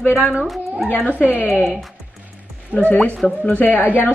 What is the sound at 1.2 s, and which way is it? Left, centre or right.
Speech, left.